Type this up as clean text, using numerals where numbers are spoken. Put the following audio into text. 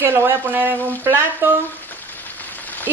Que lo voy a poner en un plato.